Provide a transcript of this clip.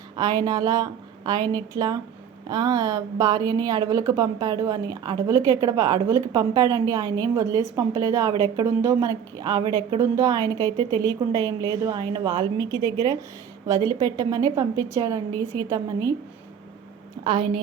ఆయన అలా, ఆయన ఇట్లా, భార్యని అడవులకు పంపాడు అని. అడవులకి ఎక్కడ అడవులకి పంపాడండి, ఆయన ఏం వదిలేసి పంపలేదు. ఆవిడ ఎక్కడుందో మనకి, ఆవిడ ఎక్కడుందో ఆయనకైతే తెలియకుండా ఏం లేదు. ఆయన వాల్మీకి దగ్గర వదిలిపెట్టమనే పంపించాడండి సీతమ్మని. ఆయన.